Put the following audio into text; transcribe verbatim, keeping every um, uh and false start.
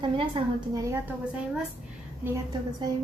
皆さん本当にありがとうございます。ありがとうございます。